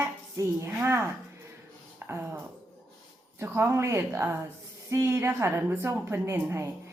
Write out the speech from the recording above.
45เจ้าของเลข4นะคะท่านผู้ชมเพิ่นเน้นให้